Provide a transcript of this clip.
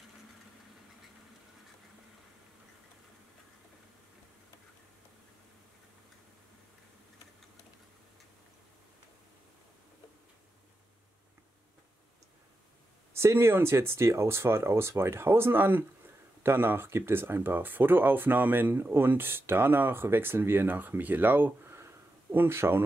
Sehen wir uns jetzt die Ausfahrt aus Weidhausen an. Danach gibt es ein paar Fotoaufnahmen und danach wechseln wir nach Michelau und schauen